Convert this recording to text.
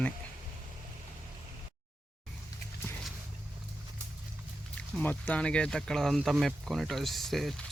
మొత్తానికి అయితే అక్కడ అంతా మెప్పుకొని వస్తే.